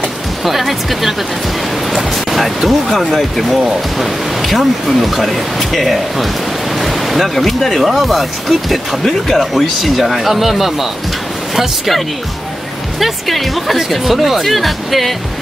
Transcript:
はい、作ってなかったですね。あれどう考えても、キャンプのカレーって、なんかみんなでワーワー作って食べるから美味しいんじゃないの？あ、まあまあまあ、確かに。確かに、僕たちも夢中になって。